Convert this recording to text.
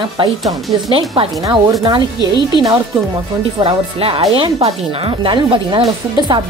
Python. இந்த snake பார்த்தீங்கன்னா ஒரு நாளைக்கு 18 ஹவர்ஸ் தூங்குமா 24 ஹவர்ஸ்ல. அயன் பார்த்தீங்கன்னா இந்த அனிமல் பார்த்தீங்கன்னா அதோட ஃபுட்டை சாப்பிட்டு.